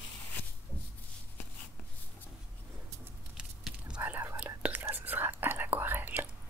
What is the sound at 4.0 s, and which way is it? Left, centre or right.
Whispering, right.